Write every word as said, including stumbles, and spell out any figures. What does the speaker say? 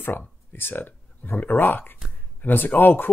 From? He said, I'm from Iraq. And I was like, oh, cool.